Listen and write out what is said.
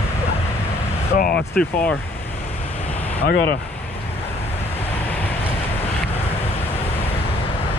Oh, it's too far. I gotta.